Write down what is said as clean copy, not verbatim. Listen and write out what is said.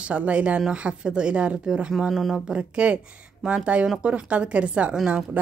Allah, Ilaah noo xafido, Ilaah Rabbi Raxmaano noo barakee. Maanta ayuuna qurux qada karisaa cunaan ku.